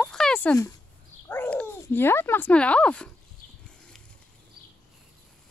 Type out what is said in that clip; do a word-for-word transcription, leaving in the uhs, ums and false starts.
Aufreißen. Ja, mach's mal auf.